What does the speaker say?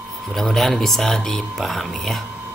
Mudah-mudahan bisa dipahami ya.